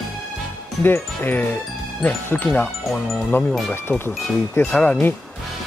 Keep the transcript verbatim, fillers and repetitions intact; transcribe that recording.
で、えーね、好きなあの飲み物が一つついて、さらに。